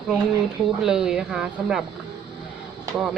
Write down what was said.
ลง YouTube เลยนะคะสำหรับ ก็